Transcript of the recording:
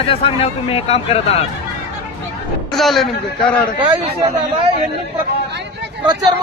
सांगण्यावर तुम्ही हे काम करत आहात? झालं नेमकं कराड? काय विषय झाला, यांनी प्रचार.